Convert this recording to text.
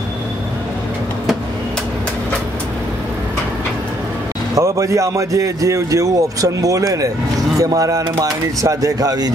હવે પછી આમાં જે જેવું ઓપ્શન બોલે ને કે મારે આને માયોનીઝ સાથે ખાવી.